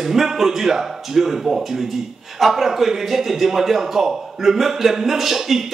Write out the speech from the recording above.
Même produit là, tu lui réponds, tu lui dis. Après encore, il revient te demander encore les mêmes choses. Il